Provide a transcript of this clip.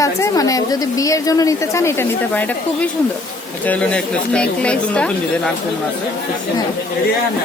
আছে, মানে যদি বিয়ের জন্য নিতে চান এটা নিতে পারেন, এটা খুবই সুন্দর। এটা হলো নেকলেস। নেকলেসটা। নতুন ডিজাইন, আনকমন আছে, খুব সুন্দর।